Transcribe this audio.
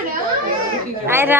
Ai.